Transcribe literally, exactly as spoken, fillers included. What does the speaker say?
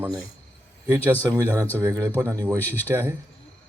नये. हेच या संविधानाचं वेगळेपण आणि वैशिष्ट्य आहे.